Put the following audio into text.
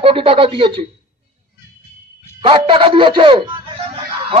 কোটি টাকা দিয়েছে। কার টাকা দিয়েছে?